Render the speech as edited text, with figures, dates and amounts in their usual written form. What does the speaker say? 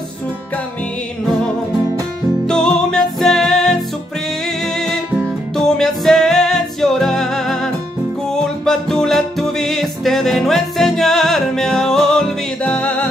Su camino. Tú me haces sufrir, tú me haces llorar. Culpa tú la tuviste de no enseñarme a olvidar.